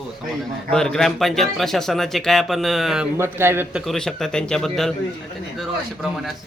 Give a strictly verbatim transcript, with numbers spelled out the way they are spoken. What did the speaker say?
बरं, ग्रामपंचायत प्रशासनाचे काय आपण अ, मत काय व्यक्त करू शकता त्यांच्याबद्दल? त्यांनी दरवर्षीप्रमाणे.